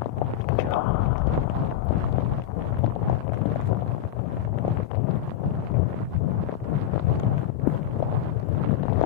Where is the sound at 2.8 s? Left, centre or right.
Left.